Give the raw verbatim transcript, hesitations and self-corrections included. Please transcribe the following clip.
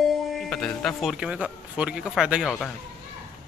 नहीं पता चलता फोर के में का फोर के का फ़ायदा क्या होता है।